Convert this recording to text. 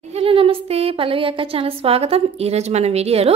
Hello నమస్తే, పల్లవి అక్క channel స్వాగతం. ఈరోజు మన వీడియోలో